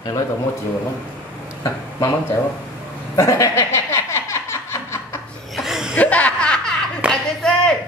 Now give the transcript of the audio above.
來到無酒了嗎？慢慢走。大姐姐。